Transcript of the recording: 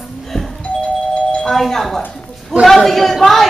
Ay, now what? Who else did you invite?